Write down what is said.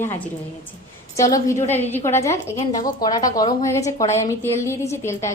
হাজির হয়ে গেছি। চলো ভিডিওটা রেডি করা যাক। এখানে দেখো কড়াটা গরম হয়ে গেছে, কড়াই আমি তেল দিয়ে দিয়েছি, তেলটা।